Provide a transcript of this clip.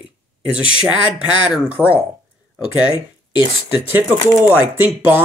Is a shad pattern crawl, okay? It's the typical, like, think